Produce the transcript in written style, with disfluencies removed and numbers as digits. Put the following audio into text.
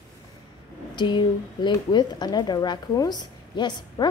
Do you live with another raccoons? Yes.